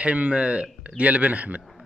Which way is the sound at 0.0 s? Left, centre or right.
Right.